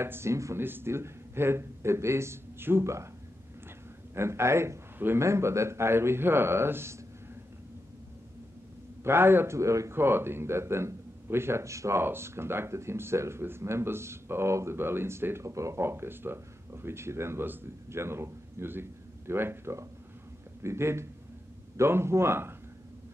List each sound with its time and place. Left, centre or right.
0.0 s speech: right
4.1 s speech: right
5.2 s speech: right
9.0 s speech: right
9.6 s speech: right
12.0 s speech: right